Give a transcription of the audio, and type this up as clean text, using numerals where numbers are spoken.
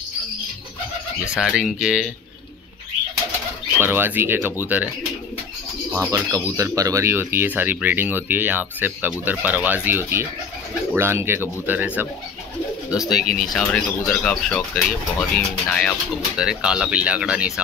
ये सारे इनके परवाज़ी के कबूतर हैं। वहाँ पर कबूतर परवरी होती है, सारी ब्रीडिंग होती है। यहाँ से कबूतर परवाज़ी होती है, उड़ान के कबूतर है सब। दोस्तों एक ही निशावरे कबूतर का आप शौक करिए, बहुत ही नायाब कबूतर है, काला पिल्लाकड़ा।